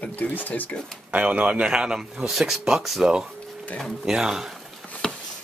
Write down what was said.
Do these taste good? I don't know. I've never had them. It was $6 though. Damn. Yeah.